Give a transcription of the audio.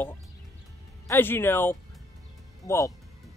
As you know, well,